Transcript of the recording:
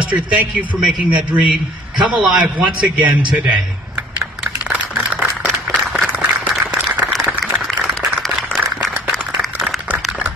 Thank you for making that dream come alive once again today.